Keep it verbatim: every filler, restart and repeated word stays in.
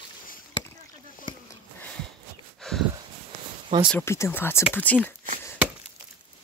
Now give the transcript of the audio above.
M-am stropit în față puțin.